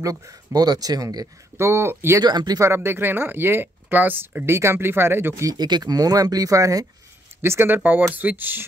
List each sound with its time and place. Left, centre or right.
0.0 s speech: right
2.2 s speech: right
2.6 s speech: right
4.5 s speech: right
5.4 s speech: right
7.4 s speech: right